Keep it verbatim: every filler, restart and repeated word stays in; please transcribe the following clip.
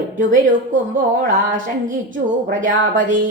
പെറ്റുപെരുക്കുമ്പോൾ ആശങ്കിച്ചു Prajapati.